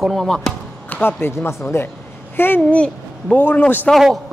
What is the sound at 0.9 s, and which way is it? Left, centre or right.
Speech, left.